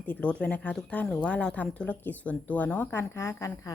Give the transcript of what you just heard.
ติดรถไว้นะคะ ทุกท่านหรือว่าเราทำธุรกิจส่วนตัวเนาะการค้าการขาย